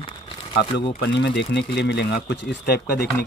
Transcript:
आप लोगों को पन्नी में देखने के लिए मिलेगा, कुछ इस टाइप का देखने।